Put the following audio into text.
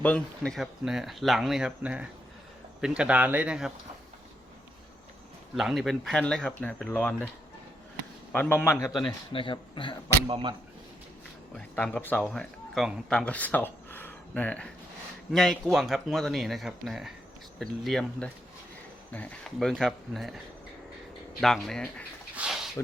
เบิ้งนะครับนะฮะหลังนี่ครับนะฮะ เป็นกระดานเลยนะครับ หลังนี่เป็นแผ่นเลยครับนะเป็นรอนเลย ปันบะมันครับตอนนี้นะครับนะฮะปันบะมัน โอ้ยตามกับเสาให้กล้องตามกับเสา นะฮะ ใหญ่กว้างครับงวดตัวนี้นะครับนะฮะเป็นเหลี่ยมเลย นะฮะเบิ้งครับนะฮะ ดังนะฮะ